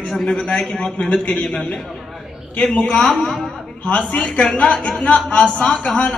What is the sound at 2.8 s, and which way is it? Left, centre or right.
Speech, centre.